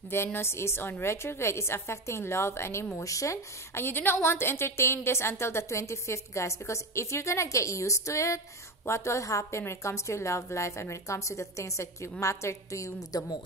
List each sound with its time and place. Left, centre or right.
0.1 s a woman's voice: left